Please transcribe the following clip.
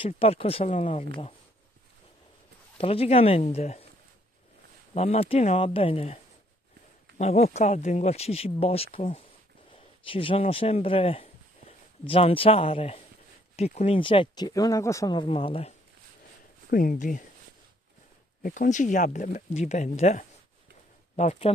Il Parco San Leonardo. Praticamente la mattina va bene, ma col caldo in qualsiasi bosco ci sono sempre zanzare, piccoli insetti, è una cosa normale. Quindi è consigliabile, beh, dipende dal tempo.